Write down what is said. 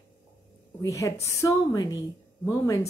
We had so many moments.